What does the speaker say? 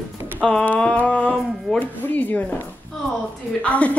What are you doing now? Oh, dude, I'm